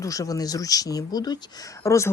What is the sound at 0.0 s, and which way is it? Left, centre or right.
Speech, centre.